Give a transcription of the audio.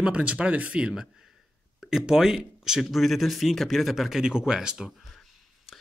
Principale del film. E poi, se voi vedete il film, capirete perché dico questo.